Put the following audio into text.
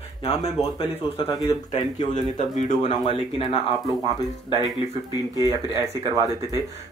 यहाँ मैं बहुत पहले सोचता था कि जब 10K हो जाएंगे तब वीडियो बनाऊंगा, लेकिन है ना आप लोग वहाँ पे डायरेक्टली 15K या फिर ऐसे करवा देते थे।